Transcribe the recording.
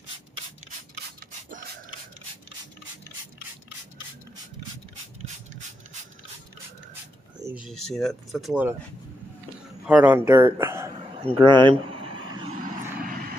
I usually see that. That's a lot of hard-on dirt and grime.